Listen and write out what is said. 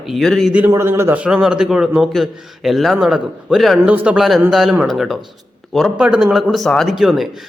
ഈ ഒരു രീതിയിലും കൂടെ നിങ്ങൾ ദർശനം നടത്തി നോക്കി, എല്ലാം നടക്കും. ഒരു 2 ദിവസത്തെ പ്ലാൻ എന്തായാലും വേണം കേട്ടോ. ഉറപ്പായിട്ടും നിങ്ങളെ കൊണ്ട് സാധിക്കുമെന്നേ.